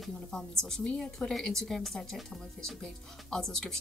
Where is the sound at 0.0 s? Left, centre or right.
Centre.